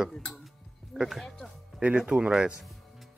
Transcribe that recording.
Как? Или ту нравится?